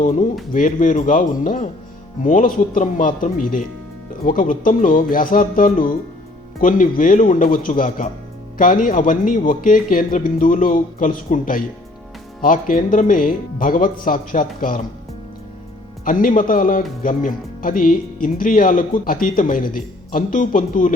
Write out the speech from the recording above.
వేర్వేరుగా ఉన్న మూల సూత్రం మాత్రం ఇదే. ఒక వృత్తంలో వ్యాసార్థాలు కొన్ని వేలు ఉండవచ్చుగాక, కానీ అవన్నీ ఒకే కేంద్ర బిందువులో కలుసుకుంటాయి. ఆ కేంద్రమే భగవత్ సాక్షాత్కారం. అన్ని మతాల గమ్యం. అది ఇంద్రియాలకు అతీతమైనది, అంతూ పొంతూ.